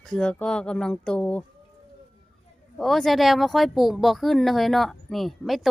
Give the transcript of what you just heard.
เขือก็กำลังโต โอ้ แสดงว่าค่อยปลูกบ่ขึ้นนะเฮ้ยเนาะ นี่ไม่โต